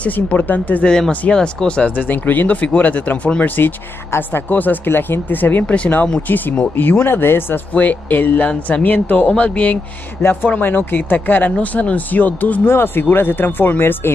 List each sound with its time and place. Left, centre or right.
0.0 s speech: left
0.8 s speech: centre
2.0 s speech: left
6.8 s speech: left
7.7 s speech: left
8.5 s speech: centre
8.8 s speech: left
9.3 s speech: centre
10.5 s speech: left
12.6 s speech: left